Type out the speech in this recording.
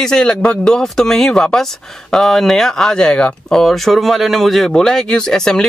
से लगभग 2 हफ्तों में ही वापस नया आ जाएगा। और शोरूम वालों ने मुझे बोला है कि उस असेंबली।